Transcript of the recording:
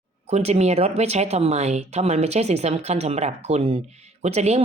คุณจะมีรถไว้ใช้ทำไม ถ้ามันไม่ใช่สิ่งสำคัญสำหรับคุณ คุณจะเลี้ยง